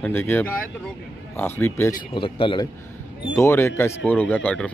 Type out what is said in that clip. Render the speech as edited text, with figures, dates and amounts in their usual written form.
देखिए आखिरी पेच हो सकता है लड़े, 2 और 1 का स्कोर हो गया क्वार्टर।